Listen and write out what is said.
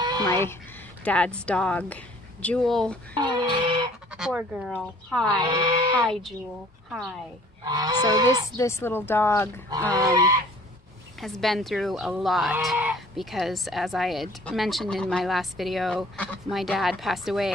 My dad's dog, Jewel. Oh, poor girl. Hi. Hi, Jewel. Hi. So this little dog has been through a lot because, as I had mentioned in my last video, my dad passed away.